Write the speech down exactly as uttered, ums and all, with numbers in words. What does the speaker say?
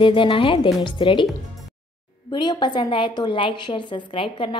दे देना है। Then it's ready. Video पसंद आए तो like, share, subscribe करना।